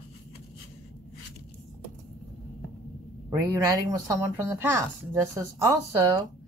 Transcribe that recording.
Reuniting with someone from the past. This is also